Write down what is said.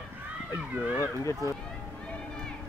ஐயோ, எங்கே?